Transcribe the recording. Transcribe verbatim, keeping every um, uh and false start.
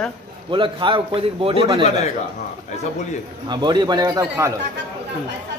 बोला खाओ कोई बॉडी बनेगा। बनेगा, हाँ ऐसा बोलिए। हाँ बॉडी बनेगा तब खा लो।